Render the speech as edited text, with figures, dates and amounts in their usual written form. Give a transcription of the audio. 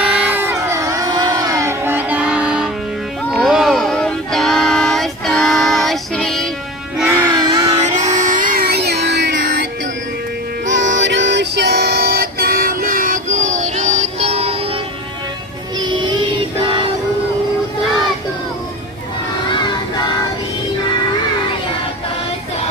સર્વદા. ઓમ taste Shri Narayan તુ પુરુષોત્તમ ગુરુ તુ સિદ્ધભૂત તુ વિનાયક.